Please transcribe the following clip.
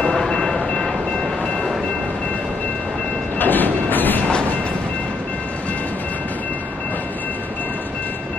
(no speech)